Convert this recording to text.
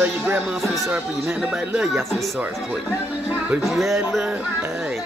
Your grandma, I feel sorry for you. Not nobody love you, I feel sorry for you. But if you had love, hey.